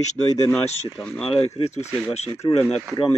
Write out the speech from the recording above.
Do 11 tam, no ale Chrystus jest właśnie królem nad królami.